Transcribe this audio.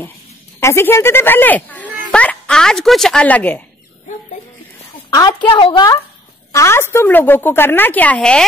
ऐसे खेलते थे पहले, पर आज कुछ अलग है। आज क्या होगा, आज तुम लोगों को करना क्या है?